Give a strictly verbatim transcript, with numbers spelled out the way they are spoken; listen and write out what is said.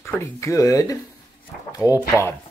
Pretty good. Opa,